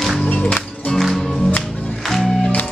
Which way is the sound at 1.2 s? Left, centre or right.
Centre.